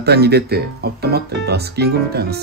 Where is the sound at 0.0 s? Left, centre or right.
Right.